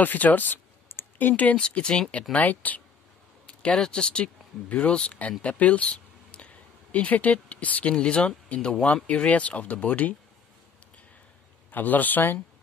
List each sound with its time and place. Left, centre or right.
0.0 s a man's voice: left
11.7 s a man's voice: left